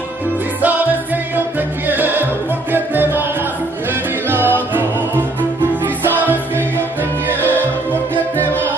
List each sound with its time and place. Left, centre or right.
0.6 s music: right
1.9 s music: right
4.3 s music: right
7.5 s music: left